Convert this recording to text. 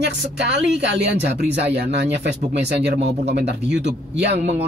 Banyak sekali kalian japri saya nanya Facebook Messenger maupun komentar di YouTube yang.